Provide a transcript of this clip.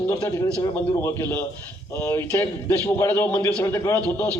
सुंदर त्या ठिकाणी सगळं मंदिर उभं केलं. इथे एक देशमुखवाड्याजवळ मंदिर सगळं ते गळत होतं.